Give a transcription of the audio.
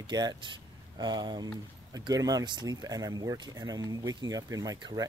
Get a good amount of sleep and I'm working and I'm waking up in my correct.